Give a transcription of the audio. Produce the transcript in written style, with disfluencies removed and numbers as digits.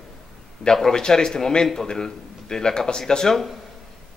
De aprovechar este momento de la capacitación.